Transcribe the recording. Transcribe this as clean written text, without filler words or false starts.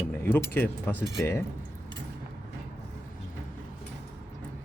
때문에 이렇게 봤을 때.